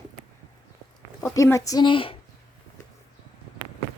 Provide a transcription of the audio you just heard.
뽀삐 멋지네.